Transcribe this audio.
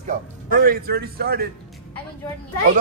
Go. Hurry, it's already started. I mean, Jordan. Oh,